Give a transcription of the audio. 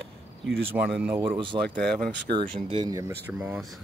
You just wanted to know what it was like to have an excursion, didn't you, Mr. Moth?